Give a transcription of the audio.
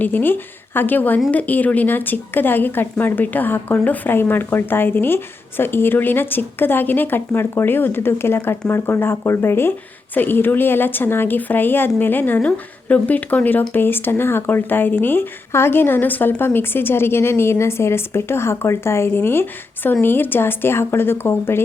ಇದ್ದೀನಿ. ಹಾಗೆ ಒಂದು ಈರುಳ್ಳಿನ ಚಿಕ್ಕದಾಗಿ ಕಟ್ ಮಾಡಿಬಿಟ್ಟು ಹಾಕ್ಕೊಂಡು ಫ್ರೈ ಮಾಡ್ಕೊಳ್ತಾ ಇದ್ದೀನಿ. ಸೊ ಈರುಳ್ಳಿನ ಚಿಕ್ಕದಾಗಿಯೇ ಕಟ್ ಮಾಡ್ಕೊಳ್ಳಿ, ಉದ್ದುದಕ್ಕೆಲ್ಲ ಕಟ್ ಮಾಡ್ಕೊಂಡು ಹಾಕ್ಕೊಳ್ಬೇಡಿ. ಸೊ ಈರುಳ್ಳಿ ಎಲ್ಲ ಚೆನ್ನಾಗಿ ಫ್ರೈ ಆದಮೇಲೆ ನಾನು ರುಬ್ಬಿಟ್ಕೊಂಡಿರೋ ಪೇಸ್ಟನ್ನು ಹಾಕ್ಕೊಳ್ತಾ ಇದ್ದೀನಿ. ಹಾಗೆ ನಾನು ಸ್ವಲ್ಪ ಮಿಕ್ಸಿ ಜಾರಿಗೆನೆ ನೀರನ್ನ ಸೇರಿಸ್ಬಿಟ್ಟು ಹಾಕ್ಕೊಳ್ತಾ ಇದ್ದೀನಿ. ಸೊ ನೀರು ಜಾಸ್ತಿ ಹಾಕೊಳ್ಳೋದಕ್ಕೆ ಹೋಗಬೇಡಿ.